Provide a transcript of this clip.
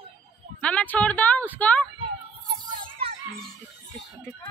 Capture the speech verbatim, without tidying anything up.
मामा छोड़ दो उसको। देखो देखो देखो।